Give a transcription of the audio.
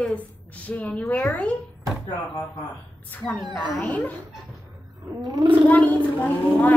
Is January 29, 2021.